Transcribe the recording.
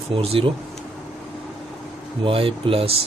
40 y plus.